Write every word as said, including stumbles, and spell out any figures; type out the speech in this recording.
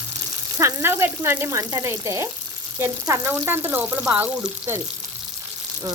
సన్నగా పెట్టుకున్నాండి మంటనైతే. ఎంత సన్నగా ఉంటే అంత లోపల బాగా ఉడుకుతుంది.